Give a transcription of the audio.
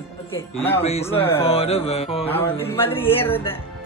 Okay. We praise Him forever, forever. இது மாதிரி ஏறுறது.